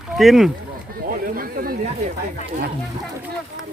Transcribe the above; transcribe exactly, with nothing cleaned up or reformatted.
กิน